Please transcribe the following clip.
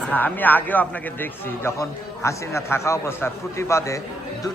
আমি আগেও আপনাকে দেখছি যখন হাসিনা থাকা অবস্থায় প্রতিবাদে।